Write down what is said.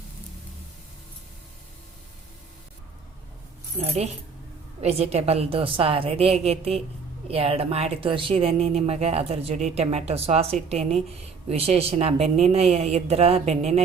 ನೋಡಿ, vegetable dosa ready ಆಗೈತಿ. ಎರಡು ಮಾಡಿ ತೋರಿಸಿದ್ದೇನೆ ನಿಮಗೆ. ಅದ್ರ ಜೋಡಿ ಟೊಮ್ಯಾಟೊ ಸಾಸ್ ಇಟ್ಟೇನಿ. ವಿಶೇಷ ನಾ ಬೆನ್ನಿನ ಇದ್ರೆ ಬೆನ್ನಿನ.